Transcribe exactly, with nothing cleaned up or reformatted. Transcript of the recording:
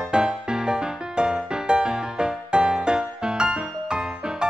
(no speech)